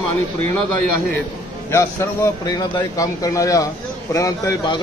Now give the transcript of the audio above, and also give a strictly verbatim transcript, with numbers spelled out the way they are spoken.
आणि प्रेरणादायी आहेत. या सर्व प्रेरणादायी काम करणाऱ्या प्रेरणादायी बाग.